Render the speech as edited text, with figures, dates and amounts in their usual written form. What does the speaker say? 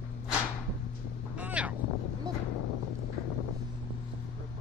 No.